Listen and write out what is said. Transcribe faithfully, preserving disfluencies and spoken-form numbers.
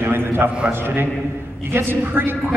Doing the tough questioning, you get some pretty quick.